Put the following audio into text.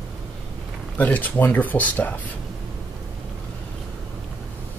But it's wonderful stuff.